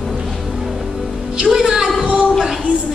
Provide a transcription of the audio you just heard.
You and I are called by his